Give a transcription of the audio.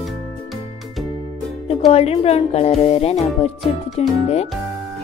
ഒരു golden brown colour വരെ ഞാൻ പൊരിച്ചെടുത്തിട്ടുണ്ട്.